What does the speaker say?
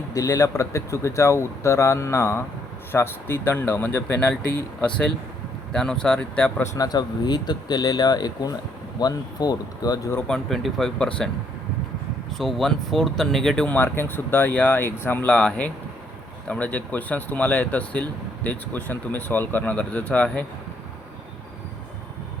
दिलेल्या प्रत्येक चुकीच्या उत्तरांना शास्तीदंड म्हणजे पेनल्टी असेल. त्यानुसार त्या प्रश्नाचा विहित केलेल्या एकूण 1/4 किंवा 0.25%. So 1/4 negative मार्किंगसुद्धा या एक्झामला आहे. त्यामुळे जे क्वेश्चन्स तुम्हाला येत असतील, तेच क्वेश्चन तुम्ही सॉल्व करणं गरजेचं आहे.